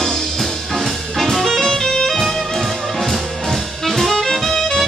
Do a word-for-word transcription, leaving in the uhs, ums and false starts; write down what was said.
(no speech)